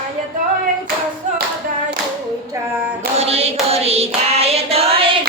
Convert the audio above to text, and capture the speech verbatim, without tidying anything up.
તોય જશોદા ઉઠા. ગોરી ગોરી ગાય તોય.